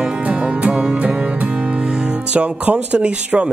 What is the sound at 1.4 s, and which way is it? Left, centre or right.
Speech, right.